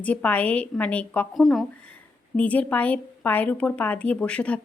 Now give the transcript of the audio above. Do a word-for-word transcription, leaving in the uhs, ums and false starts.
যে পায়ে মানে কখনো নিজের পায়ে পায়ের উপর পা দিয়ে বসে থাক।